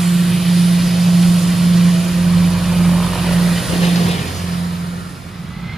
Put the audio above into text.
(no speech)